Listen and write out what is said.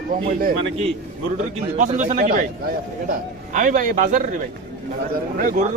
মানে কি গরুটার কিন্তু পছন্দ হচ্ছে নাকি ভাই? আমি ভাই বাজারের রে ভাই, আপনার গরুর।